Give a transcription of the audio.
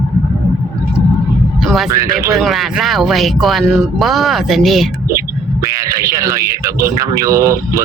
ว่าสิไปเบิ่งลาดลาวไว้ก่อนบ่ซั่นเด้ แม่ตะเคียนร้อยเอ็ดก็เบิ่งนำอยู่เบิ่